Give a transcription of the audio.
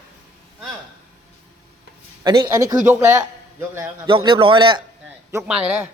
อันนี้คือยกแล้ว ยกแล้วครับ ยกเรียบร้อยแล้ว ใช่ ยกใหม่แล้ว